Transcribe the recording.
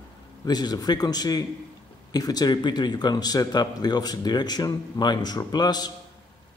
This is the frequency. If it's a repeater, you can set up the offset direction, minus or plus.